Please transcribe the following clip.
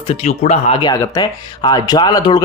ಸ್ಥಿತಿಯು ಕೂಡ ಹಾಗೆ ಆಗತ್ತೆ. ಆ ಜಾಲದೊಳಗಡೆ.